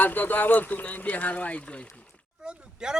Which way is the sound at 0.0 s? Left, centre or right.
Left.